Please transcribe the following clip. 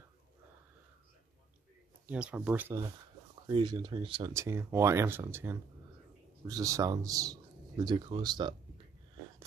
Yeah, it's my birthday. Crazy, I'm turning 17. Well, I am 17. Which just sounds ridiculous that.